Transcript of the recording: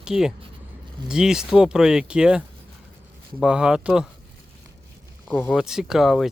Дійство, про яке багато кого цікавить.